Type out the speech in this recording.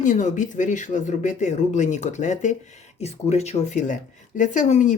На обід вирішила зробити рублені котлети із курячого філе. Для цього мені